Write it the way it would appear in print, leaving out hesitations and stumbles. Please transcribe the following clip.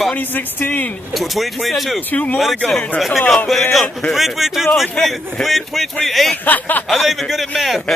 2016. 2022. Two more. Let it go. Let it go. Let it go. 2022, 2020, 2028. I'm not even good at math, man.